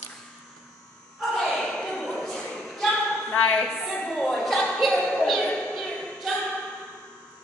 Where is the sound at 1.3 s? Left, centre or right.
Centre.